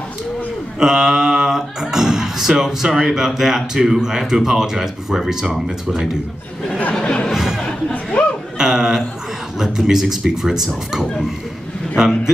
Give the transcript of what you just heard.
So sorry about that too. I have to apologize before every song. That's what I do. Let the music speak for itself, Colton.